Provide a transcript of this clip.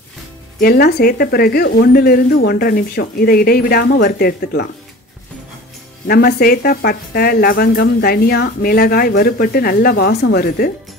எல்லாம் சேர்த்த பிறகு 1லிருந்து 1.5 நிமிஷம் இதை இடைவிடாமல் வறுத்து எடுத்துக்கலாம். நம்ம சேர்த்த பட்டை, லவங்கம், தனியா, மிளகாய் வறுப்பட்டு நல்ல வாசம் வருது.